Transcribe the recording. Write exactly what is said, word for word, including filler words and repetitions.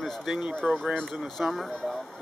Dinghy programs in the summer.